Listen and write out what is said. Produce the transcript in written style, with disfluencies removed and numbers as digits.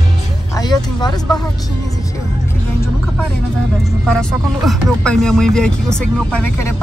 Aí, ó, tem várias barraquinhas aqui, ó, que vende. Eu nunca parei, na verdade. Vou parar só quando meu pai e minha mãe vierem aqui, que eu sei que meu pai vai querer.